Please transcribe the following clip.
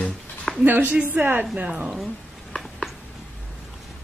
No, she's sad now.